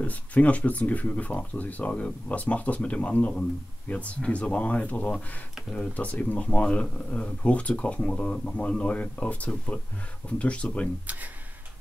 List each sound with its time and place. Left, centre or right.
0.0 s speech: left